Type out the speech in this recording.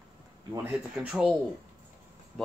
You want to hit the control.